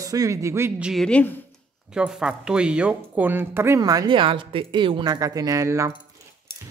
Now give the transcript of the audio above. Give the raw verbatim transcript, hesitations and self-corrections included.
Adesso io vi dico i giri che ho fatto io con tre maglie alte e una catenella.